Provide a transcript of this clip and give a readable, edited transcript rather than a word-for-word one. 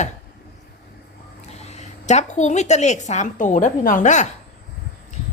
จับคู่มีแต่เลขสามตัวเด้อพี่น้องเด้อ